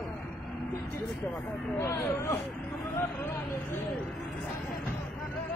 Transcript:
Tienes que bajar otro lado.